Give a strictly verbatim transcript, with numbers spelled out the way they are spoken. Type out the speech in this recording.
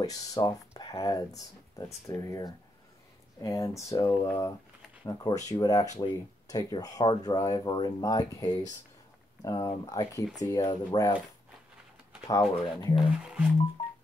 Soft pads that's through here. And so, uh, and of course, you would actually take your hard drive, or in my case, um, I keep the, uh, the RAVPower in here.